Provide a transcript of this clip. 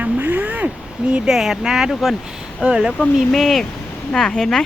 มาก มีแดดนะทุกคน แล้วก็มีเมฆน่ะเห็นไหม